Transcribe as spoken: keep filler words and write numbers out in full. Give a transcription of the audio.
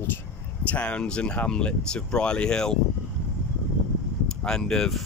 Towns and hamlets of Brierley Hill and of